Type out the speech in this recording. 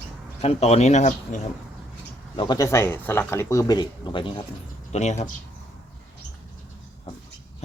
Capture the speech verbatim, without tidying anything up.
ขั้นตอนนี้นะครับนี่ครับ เราก็จะใส่สลักคาลิปเปอร์เบรกลงไปนี่ครับ ตัวนี้นะครับ ครับ